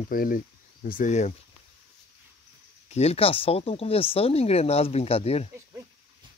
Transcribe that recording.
Pra ele, não sei, entra. Que ele e Cassol estão começando a engrenar as brincadeiras.